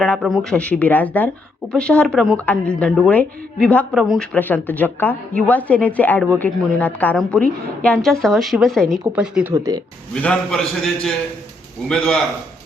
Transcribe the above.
प्रमुख शशी बिराजदार, उपशहर प्रमुख अनिल दंडगुळे, विभाग प्रमुख प्रशांत जक्का, युवा सेनेचे ॲडव्होकेट मुनिनाथ कारमपुरी यांच्यासह शिवसैनिक उपस्थित होते. विधान परिषदेचे उमेदवार.